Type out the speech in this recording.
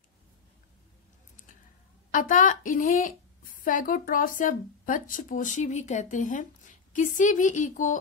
अतः इन्हें फैगोट्रॉफ्स या भक्षपोषी भी कहते हैं। किसी भी इको